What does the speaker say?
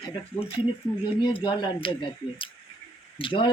একটা কলসি নিয়ে কুঁজো নিয়ে জল আনতে গেছে। জল।